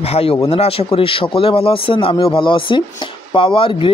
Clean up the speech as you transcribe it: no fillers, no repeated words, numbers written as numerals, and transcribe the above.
ভাই ও বোনেরা, আশা করি সকলে ভালো আছেন, আমিও ভালো আছি। পাওয়ার।